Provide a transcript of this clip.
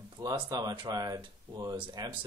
The last time I tried was